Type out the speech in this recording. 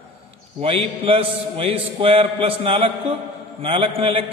Y plus y square plus 4, ನಾಲ್ಕನೇ ಲೆಕ್ಕ.